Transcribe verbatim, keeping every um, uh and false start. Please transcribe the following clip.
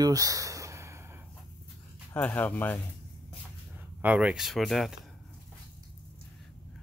Use I have my R X for that.